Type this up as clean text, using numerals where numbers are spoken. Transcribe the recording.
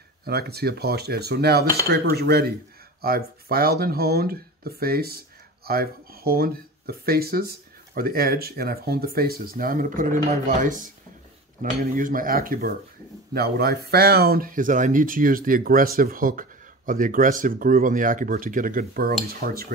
And I can see a polished edge. So now this scraper is ready. I've filed and honed the face. I've honed the faces, or the edge, and I've honed the faces. Now I'm going to put it in my vise, and I'm going to use my AccuBurr. Now what I found is that I need to use the aggressive hook or the aggressive groove on the AccuBurr to get a good burr on these hard scrapers.